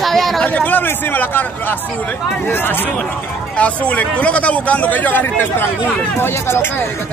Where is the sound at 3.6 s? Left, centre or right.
Left.